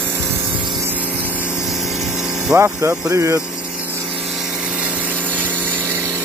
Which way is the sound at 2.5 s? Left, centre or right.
Right.